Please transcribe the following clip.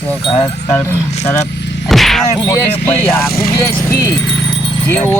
તરફ તરફ. આખું બેસકી, આખું બેસકી જે.